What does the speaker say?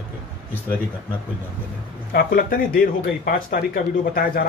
इस तरह की घटना को अंजाम देने के लिए। आपको लगता नहीं देर हो गई? 5 तारीख का वीडियो बताया जा रहा।